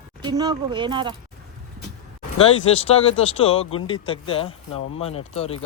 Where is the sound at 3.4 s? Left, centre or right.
Centre.